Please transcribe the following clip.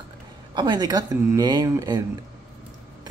I mean, they got the name and.